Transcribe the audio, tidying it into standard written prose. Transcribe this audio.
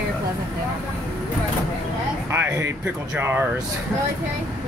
Very pleasant dinner. I hate pickle jars. Really, Terry?